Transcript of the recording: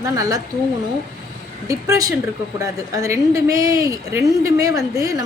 நல்லா தூங்கணும், டிப்ரெஷன் இருக்கக்கூடாது. அது ரெண்டுமே வந்து.